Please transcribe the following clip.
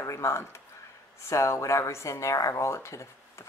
Every month. So whatever's in there, I roll it to the